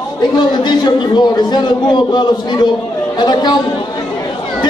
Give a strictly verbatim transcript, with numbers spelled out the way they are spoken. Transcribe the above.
Ik wil de discjockey vragen, zet het boerenbruiloftslied op. En dan kan.